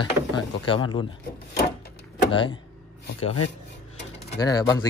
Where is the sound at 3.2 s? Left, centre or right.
Left.